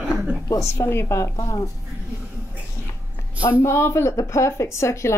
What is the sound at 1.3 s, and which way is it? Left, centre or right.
Speech, left.